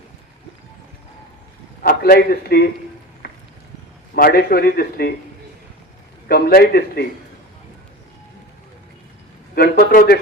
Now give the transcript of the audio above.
अकलाई दिसली, माडेश्वरी दिसली, कमलाई दिसली, गणपतराव.